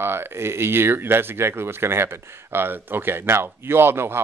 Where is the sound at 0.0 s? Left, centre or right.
Right.